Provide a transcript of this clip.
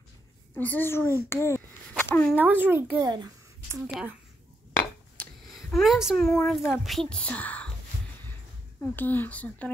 This is really good. That was really good. Okay. I'm gonna have some more of the pizza. Okay, so three.